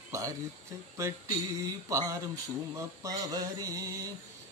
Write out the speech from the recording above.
வருத்தப்பட்டு பாரம் சுமப்பவரே.